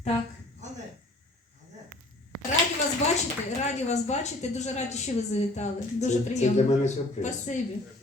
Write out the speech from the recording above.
Так. Раді вас бачити, раді вас бачити. Дуже раді, що ви завітали. Дуже приємно. Це для мене сюрприз. Спасибі.